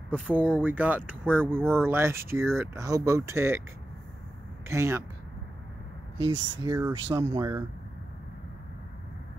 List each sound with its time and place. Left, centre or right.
0.1 s speech: centre
4.6 s speech: centre
6.3 s speech: centre